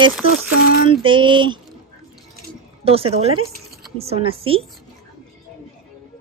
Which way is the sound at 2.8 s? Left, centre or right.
Centre.